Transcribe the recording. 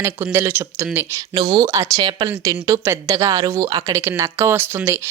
అని కుందేలు చెప్తుంది. నువ్వు ఆ చేపలను తింటూ పెద్దగా అరువు, అక్కడికి నక్క వస్తుంది.